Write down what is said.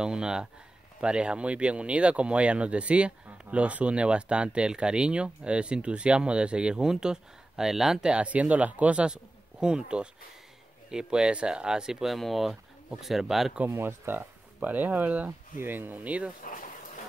Una pareja muy bien unida, como ella nos decía. Los une bastante el cariño, ese entusiasmo de seguir juntos, adelante, haciendo las cosas juntos. Y pues así podemos observar cómo esta pareja, ¿verdad? Viven unidos.